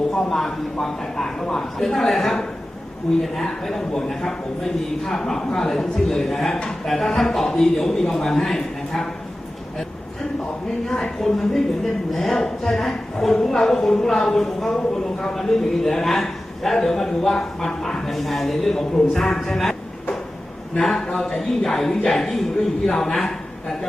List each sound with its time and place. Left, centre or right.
0.1 s a man's voice: centre
10.8 s a man's voice: centre
20.7 s a man's voice: centre